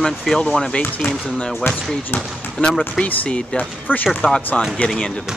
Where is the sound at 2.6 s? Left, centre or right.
Left.